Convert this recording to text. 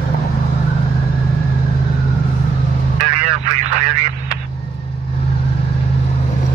Clear the air, please. Clear the air.